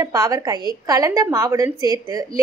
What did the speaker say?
பாவற்காயை கலந்த மாவுடன் சேர்த்து.